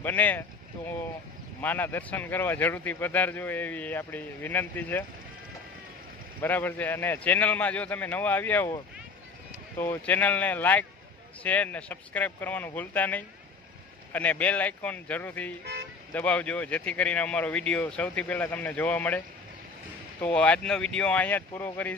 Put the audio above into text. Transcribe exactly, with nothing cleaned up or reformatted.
બને તો માના દર્શન કરવા જરૂરથી પધારજો એવી આપણી વિનંતી છે, બરાબર છે. અને ચેનલમાં જો તમે નવા આવ્યા હો તો ચેનલને લાઇક, શેર ને સબસ્ક્રાઈબ કરવાનું ભૂલતા નહીં અને બેલ આઇકોન જરૂરથી દબાવજો, જેથી કરીને અમારો વિડીયો સૌથી પહેલાં તમને જોવા મળે. તો આજનો વિડીયો અહીંયા જ પૂરો કરીશ.